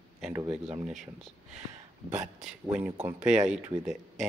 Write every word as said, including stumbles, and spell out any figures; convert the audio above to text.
End of examinations. But when you compare it with the